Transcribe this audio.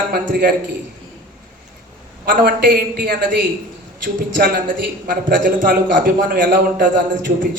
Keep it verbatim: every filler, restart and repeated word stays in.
మంత్రి గారికి మనం అంటే ఏంటి అన్నది చూపించాలన్నది, మన ప్రజల తాలూకు అభిమానం ఎలా ఉంటుందో అన్నది చూపించ.